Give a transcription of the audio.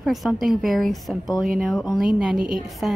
For something very simple, you know, only 98 cents.